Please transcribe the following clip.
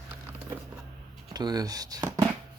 Tu jest.